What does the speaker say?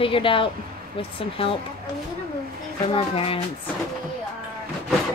Figured out with some help from our parents.